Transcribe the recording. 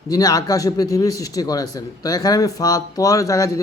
যিনি আকাশ ও পৃথিবী সৃষ্টি করেছেন। তো এখানে আমি ফাতর জায়গায় যদি